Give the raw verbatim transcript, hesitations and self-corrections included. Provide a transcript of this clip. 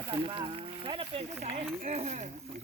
ใช้ละเป็นที่ไหน